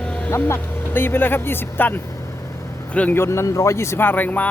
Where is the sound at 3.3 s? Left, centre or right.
Left.